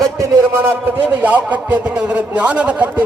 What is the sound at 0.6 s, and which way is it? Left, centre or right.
A man's voice, right.